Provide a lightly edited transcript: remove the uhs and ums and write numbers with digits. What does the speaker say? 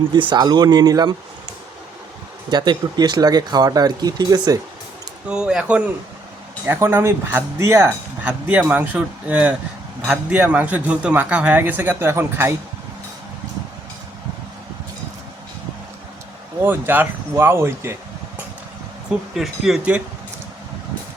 Piece আলুও নিয়ে নিলাম, যাতে একটু টেস্ট লাগে খাওয়াটা আর কি, ঠিক আছে। তো এখন এখন আমি ভাত দিয়া মাংস ঝোল তো মাখা হয়ে গেছে গা, তো এখন খাই। ও জাস্ট ওয়াও হয়েছে, খুব টেস্টি হয়েছে।